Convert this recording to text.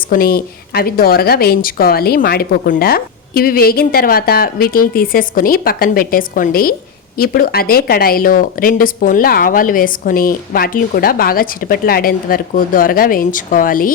వేసుకుని అవి దోరగా వేయించుకోవాలి, మాడిపోకుండా. ఇవి వేగిన తర్వాత వీటిని తీసేసుకుని పక్కన పెట్టేసుకోండి. ఇప్పుడు అదే కడాయిలో 2 స్పూన్ల ఆవాలు వేసుకొని వాటిని కూడా బాగా చిటపట్లాడేంత వరకు దోరగా వేయించుకోవాలి.